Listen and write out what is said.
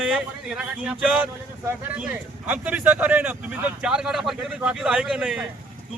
आमचं बी सहकार्य आहे ना. तुम्ही जर चार गाड्या पार्किंग चुकीचं आहे का नाही?